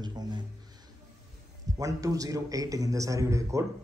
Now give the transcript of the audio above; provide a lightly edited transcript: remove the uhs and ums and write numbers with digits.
வச்சுக்கோங்க. 1208ங்க இந்த சாரியுடைய கோட்.